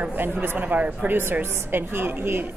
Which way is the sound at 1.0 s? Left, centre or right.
Right.